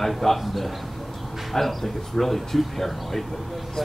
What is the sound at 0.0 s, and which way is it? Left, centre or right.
Speech, centre.